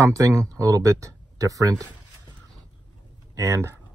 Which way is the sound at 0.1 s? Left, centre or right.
Right.